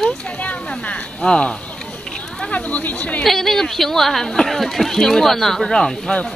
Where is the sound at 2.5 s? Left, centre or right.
Left.